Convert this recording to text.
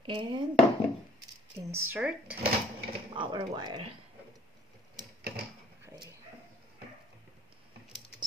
And insert our wire. Okay.